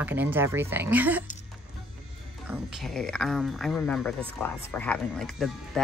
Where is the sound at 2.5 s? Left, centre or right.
Centre.